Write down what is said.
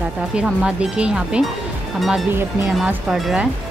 था। फिर हम्माद देखिए यहाँ पे हम्माद भी अपनी नमाज़ पढ़ रहा है।